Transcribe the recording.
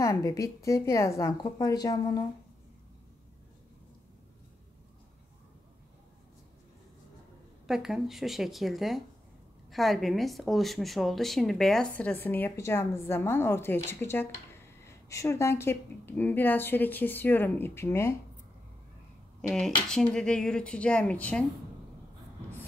Pembe bitti. Birazdan koparacağım onu. Bakın şu şekilde kalbimiz oluşmuş oldu. Şimdi beyaz sırasını yapacağımız zaman ortaya çıkacak. Şuradan biraz şöyle kesiyorum ipimi. İçinde de yürüteceğim için.